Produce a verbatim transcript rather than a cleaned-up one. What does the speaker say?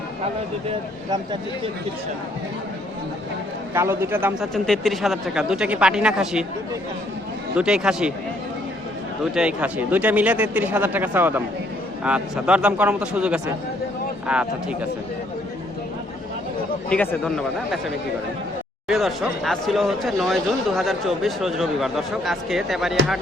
কালো দুটোর দাম চাচ্ছি তেত্রিশ হাজার। কালো দুইটা দাম চাচ্ছেন তেত্রিশ হাজার টাকা। দুইটা কি পাটি না খাসি? দুটাই খাসি, দুইটাই খাসি, দুইটা মিলে তেত্রিশ হাজার টাকা চাওয়া দাম। আচ্ছা, দরদাম করার মতো সুযোগ আছে। আচ্ছা ঠিক আছে, ঠিক আছে, ধন্যবাদ। হ্যাঁ, বেচা বিক্রি করেন। প্রিয় দর্শক, আজ ছিল হচ্ছে নয় জুন দু হাজার চব্বিশ রোজ রবিবার। দর্শক, আজকে তেবাড়িয়া হাট।